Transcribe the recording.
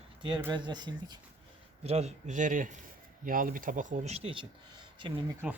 Diğer bezle sildik. Biraz üzeri yağlı bir tabaka oluştuğu için. Şimdi mikro.